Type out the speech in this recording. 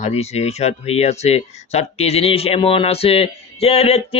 হাদিসে ইরশাদ হইয়াছে, চারটি জিনিস এমন আছে যে ব্যক্তি।